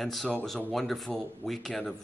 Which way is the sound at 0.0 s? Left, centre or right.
Centre.